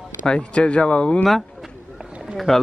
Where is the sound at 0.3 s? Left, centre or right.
Left.